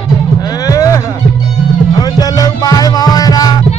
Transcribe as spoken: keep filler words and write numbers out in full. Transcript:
អេ អើចេះលើកបាយមកឯណា។